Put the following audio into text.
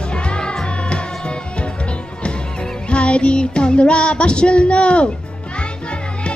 Heidi Thunder Bashel no.